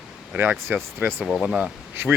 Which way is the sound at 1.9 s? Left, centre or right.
Right.